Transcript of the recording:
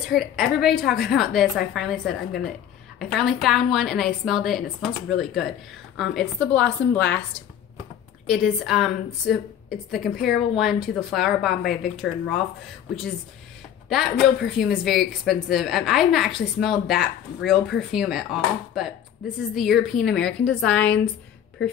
Heard everybody talk about this. I finally said I finally found one and I smelled it and it smells really good. It's the Blossom Blast. It is, so it's the comparable one to the Flowerbomb by Viktor and Rolf, which is, that real perfume is very expensive. And I've not actually smelled that real perfume at all, but this is the European American Designs perfume.